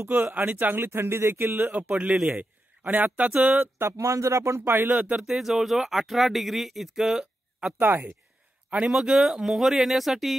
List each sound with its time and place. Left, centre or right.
0.1 s speech: right
0.8 s speech: right
1.7 s a man's voice: right
3.8 s speech: right
4.9 s speech: centre
7.8 s speech: right
8.6 s a sound: centre
8.9 s speech: centre